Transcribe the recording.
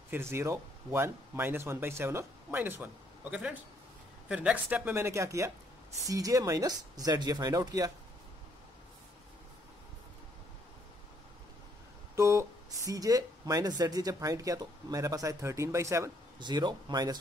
फिर 0 1 -1/7 और -1। Okay friends, फिर नेक्स्ट स्टेप में मैंने क्या किया, CJ minus ZJ find out किया। तो CJ minus ZJ जब फाइंड किया तो मेरे पास आए 13/7, 0 -1।